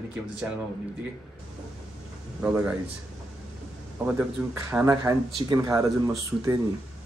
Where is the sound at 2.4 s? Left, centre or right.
Centre.